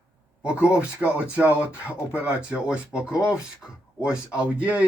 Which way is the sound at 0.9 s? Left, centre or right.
Centre.